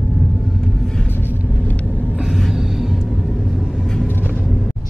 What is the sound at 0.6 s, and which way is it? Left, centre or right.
Vehicle, centre.